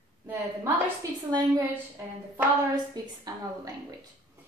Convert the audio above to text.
The mother speaks a language and the father speaks another language.